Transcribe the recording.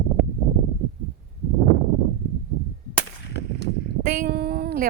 ติ้งเรียบ